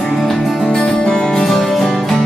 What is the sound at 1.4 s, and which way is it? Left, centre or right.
Music, centre.